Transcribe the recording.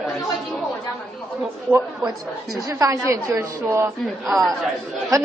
我只是发现，就是说，很。